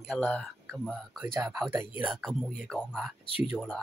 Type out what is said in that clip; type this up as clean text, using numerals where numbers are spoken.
啦，咁啊佢真係跑第二啦，咁冇嘢講啊，輸咗啦。